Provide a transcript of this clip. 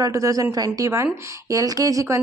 2021. எல்கேஜிக்கு வந்து.